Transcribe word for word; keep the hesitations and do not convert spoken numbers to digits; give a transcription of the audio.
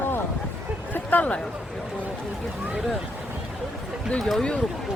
색달라요. 그리고 여기 분들은 늘 여유롭고.